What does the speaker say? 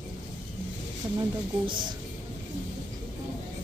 Canada Goose.